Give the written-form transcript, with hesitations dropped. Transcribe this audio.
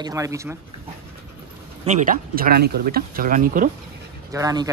तुम्हारे बीच में। नहीं बेटा झगड़ा नहीं करो, बेटा झगड़ा नहीं करो, झगड़ा नहीं।